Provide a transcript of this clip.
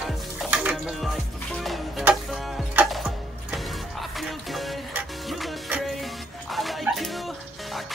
Don't remember life before you, that's fact. I feel good, you look great. I like you. I